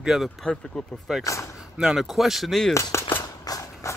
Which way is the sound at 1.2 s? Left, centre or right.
Left.